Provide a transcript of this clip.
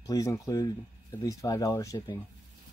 Please include at least $5 shipping.